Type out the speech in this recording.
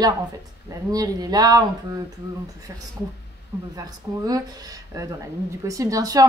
Là, en fait. L'avenir, il est là, on peut faire ce qu'on veut, dans la limite du possible, bien sûr.